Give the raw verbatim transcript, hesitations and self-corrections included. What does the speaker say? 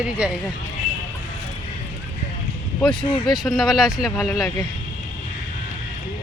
জায়গা প্রচুর, বেশ সন্ধ্যাবেলা আসলে ভালো লাগে।